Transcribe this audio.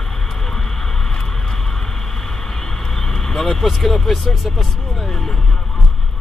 On aurait presque l'impression que ça passe mieux en AM.